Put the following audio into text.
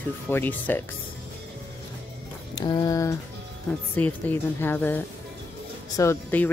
246. Let's see if they even have it. So they